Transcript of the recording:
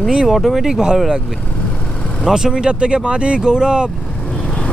এমনি অটোমেটিক ভালো লাগবে। 900 মিটার থেকে বাঁদিক গৌরব।